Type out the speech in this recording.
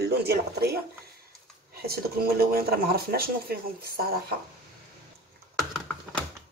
اللون ديال العطريه، حيت هذوك الملونات راه ما عرفنا شنو فيهم الصراحة.